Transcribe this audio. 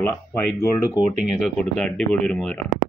White gold coating ഒക്കെ കൊടുത്ത് അടിപൊളി ഒരു മോതിരമാണ്.